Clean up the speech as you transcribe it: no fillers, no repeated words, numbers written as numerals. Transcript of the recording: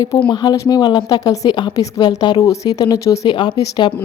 వైపు మహాలక్ష్మి వాళ్ళంతా కలిసి ఆఫీస్కి వెళ్తారు. సీతను చూసి ఆఫీస్ స్టాఫ్.